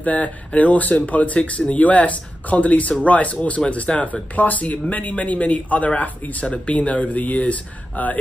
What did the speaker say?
There, and then also in politics in the US, Condoleezza Rice also went to Stanford, plus the many, many, many other athletes that have been there over the years.